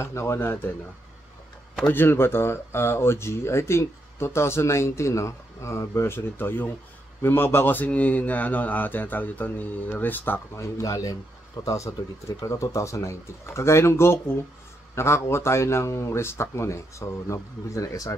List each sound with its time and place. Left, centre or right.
0.0 s speech: left
1.9 s speech: left
10.5 s speech: left
11.6 s speech: left